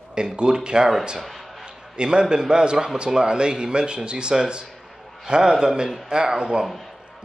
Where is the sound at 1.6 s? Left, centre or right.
Right.